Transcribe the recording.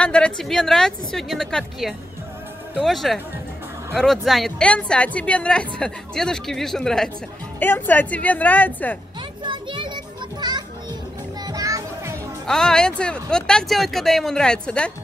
Андера, тебе нравится сегодня на катке? Тоже? Рот занят. Энца, а тебе нравится? Дедушке, вижу, нравится. Энца, а тебе нравится? Энцо делает вот так, нравится. А, Энца вот так делает, когда ему нравится, да?